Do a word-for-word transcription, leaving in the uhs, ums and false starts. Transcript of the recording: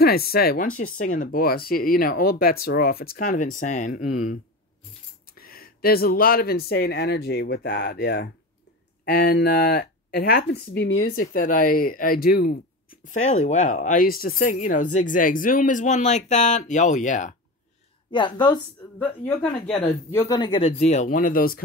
Can I say? Once you're singing the boss, you, you know, all bets are off. It's kind of insane. Mm. There's a lot of insane energy with that, yeah. And uh, it happens to be music that I, I do fairly well. I used to sing, you know, Zig Zag Zoom is one like that. Oh, yeah. Yeah, those, the, you're gonna get a, you're gonna get a deal. One of those.